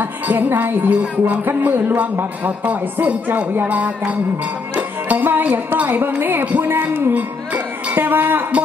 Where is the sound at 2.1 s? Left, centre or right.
Right.